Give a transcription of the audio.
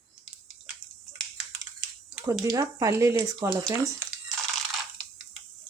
కొద్దిగా పల్లీలు వేసుకోవాలి ఫ్రెండ్స్.